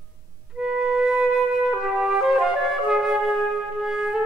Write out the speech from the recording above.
(no speech)